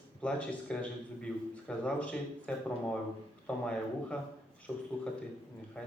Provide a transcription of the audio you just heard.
Плач і скрежет зубів. Сказавши це, промовив: "Хто має вуха, щоб слухати, нехай".